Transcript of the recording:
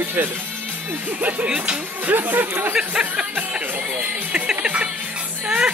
Head. You too.